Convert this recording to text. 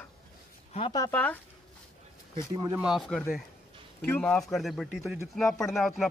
हाँ पापा। बेटी मुझे माफ कर दे, मुझे माफ कर दे बेटी, तुझे जितना पढ़ना है उतना।